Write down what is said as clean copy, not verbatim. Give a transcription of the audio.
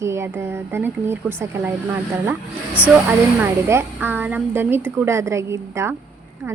ಅದು ದನಕ್ಕೆ ನೀರು ಕುಡ್ಸೋಕ್ಕೆಲ್ಲ ಇದು ಮಾಡ್ತಾರಲ್ಲ, ಸೊ ಅದನ್ನು ಮಾಡಿದೆ. ನಮ್ಮ ಧನ್ವಿತ್ ಕೂಡ ಅದ್ರಾಗಿದ್ದ.